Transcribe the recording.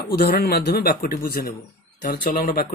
উদাহরণের মাধ্যমে বাক্যটি বুঝে নেব। তাহলে চলো আমরা বাক্য।